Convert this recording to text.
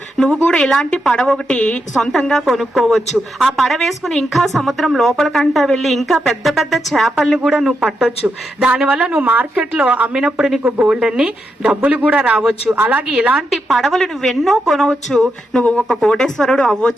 నువ్వు కూడా ఇలాంటి పడవ ఒకటి సొంతంగా కొనుక్కోవచ్చు. ఆ పడవ వేసుకుని ఇంకా సముద్రం లోపలికంటా వెళ్ళి ఇంకా పెద్ద పెద్ద చేపల్ని కూడా నువ్వు పట్టొచ్చు. దానివల్ల నువ్వు మార్కెట్లో అమ్మినప్పుడు నీకు బోల్డన్ని డబ్బులు కూడా రావచ్చు. అలాగే ఇలాంటి పడవలు నువ్వెన్నో కొనవచ్చు, నువ్వు ఒక కోటేశ్వరుడు అవ్వచ్చు.